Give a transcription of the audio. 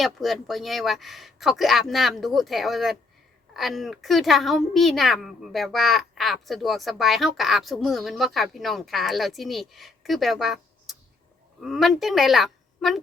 เพื่อนพ่อใหญ่ว่า เขาคืออาบน้ำดุแท้ว่าซั่น อันคือถ้าเฮามีน้ำแบบว่าอาบสะดวกสบายเฮาก็อาบซุมื้อแม่นบ่ค่ะพี่น้องคะแล้วทีนี้คือแบบว่า มันจั่งใดล่ะ มัน